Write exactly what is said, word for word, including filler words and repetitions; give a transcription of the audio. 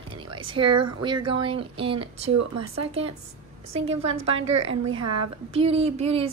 Anyways, here we are going into my second sinking funds binder, and we have beauty. Beauty is